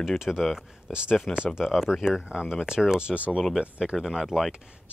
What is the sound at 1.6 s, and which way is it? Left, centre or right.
Speech, centre.